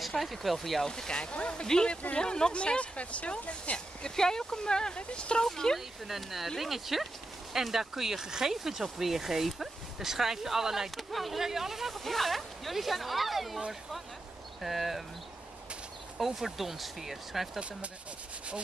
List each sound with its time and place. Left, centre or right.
0.0 s speech: centre
5.8 s speech: centre
14.6 s speech: centre
16.2 s speech: centre